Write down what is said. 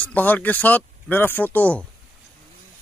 पहाड़ के साथ मेरा फोटो।